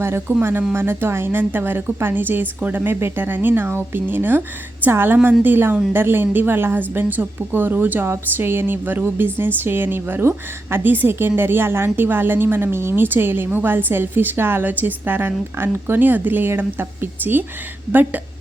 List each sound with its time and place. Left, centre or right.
0.0 s a woman's voice: right